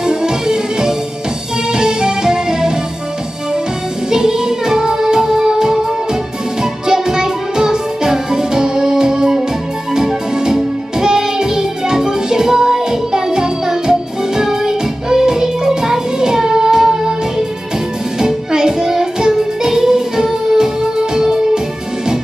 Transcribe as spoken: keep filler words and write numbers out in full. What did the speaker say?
Din nou, cel mai frumos tango. Veniți acum și voi, dansați tango cu noi, în zi cu pasioini. Hai să dansăm din nou.